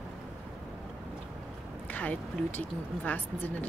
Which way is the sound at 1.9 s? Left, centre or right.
Left.